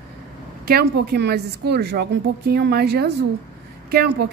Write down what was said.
Quer um pouquinho mais escuro? Joga um pouquinho mais de azul. Quer um pouquinho